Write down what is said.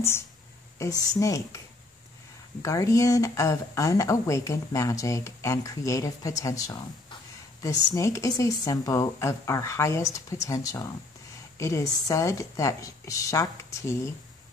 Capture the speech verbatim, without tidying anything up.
Is snake, guardian of unawakened magic and creative potential. The snake is a symbol of our highest potential. It is said that Shakti